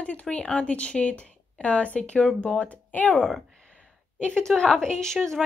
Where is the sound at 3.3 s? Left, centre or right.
Centre.